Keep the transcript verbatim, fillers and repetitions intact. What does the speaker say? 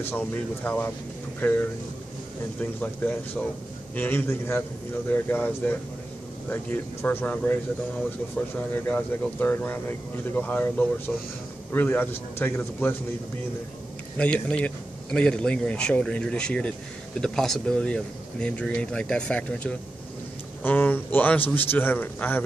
It's on me with how I prepare and, and things like that. So, you know, anything can happen. You know, there are guys that, that get first round grades that don't always go first round. There are guys that go third round, they either go higher or lower. So, really, I just take it as a blessing to even be in there. I know you, I know you, I know you had a lingering shoulder injury this year. Did, did the possibility of an injury or anything like that factor into it? Um, well, honestly, we still haven't. I haven't.